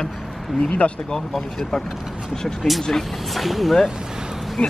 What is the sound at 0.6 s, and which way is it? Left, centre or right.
Speech, left.